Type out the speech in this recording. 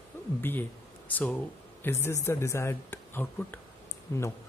BA. So is this the desired output? No.